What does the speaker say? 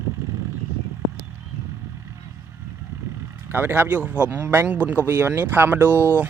ครับสวัสดีครับอยู่กับผมแบงค์บุญกวีวันนี้พามาดู